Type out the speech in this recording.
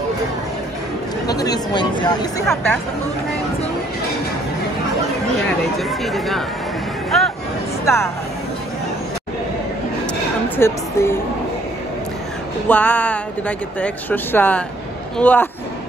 Look at these wings, you all. You see how fast the food came too? Yeah, they just heated up. Stop. I'm tipsy. Why did I get the extra shot? Why?